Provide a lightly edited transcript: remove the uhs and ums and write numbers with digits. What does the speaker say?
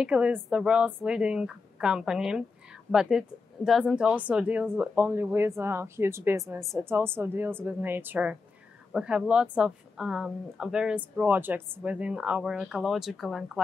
Nikel is the world's leading company, but it doesn't also deal only with huge business. It also deals with nature. We have lots of various projects within our ecological and